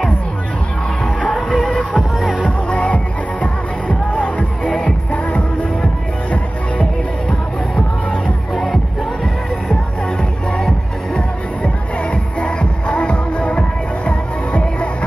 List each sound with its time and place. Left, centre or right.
1.3 s music: centre
2.0 s music: centre
2.4 s music: left
7.2 s music: centre
11.1 s music: left